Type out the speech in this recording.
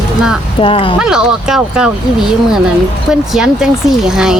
เนาะ จ้า มันละออก 99 อีหลีมื้อนั้น เพิ่นเขียนจังซี่ให้